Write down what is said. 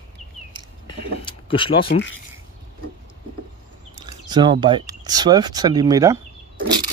Geschlossen sind wir bei 12 cm.